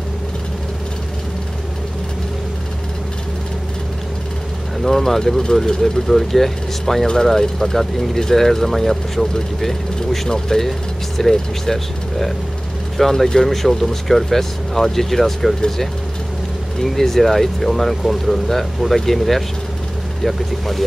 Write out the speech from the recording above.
Normalde bu bölge İspanyalara ait fakat İngilizler her zaman yapmış olduğu gibi bu uç noktayı istila etmişler. Ve şu anda görmüş olduğumuz körfez, Algeciras Körfezi, İngilizlere ait ve onların kontrolünde. Burada gemiler yakıt ikmali.